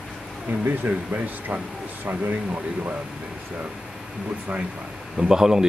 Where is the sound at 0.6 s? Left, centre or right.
Right.